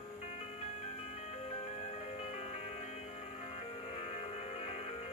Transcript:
(no speech)